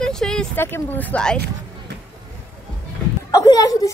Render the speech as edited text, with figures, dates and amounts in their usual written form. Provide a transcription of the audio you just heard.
Gonna show you the second blue slide. Okay guys, so the